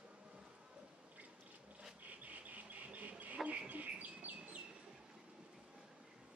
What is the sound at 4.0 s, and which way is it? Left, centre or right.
Bird, right.